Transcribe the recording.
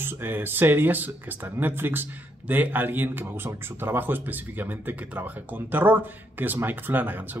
Series que está en Netflix de alguien que me gusta mucho su trabajo, específicamente que trabaja con terror, que es Mike Flanagan.